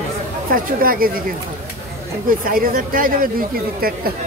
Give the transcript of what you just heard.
400 টাকা কেজি কিনছে। আমি কই 4000 টাকা দেবে 2 কেজি একটা।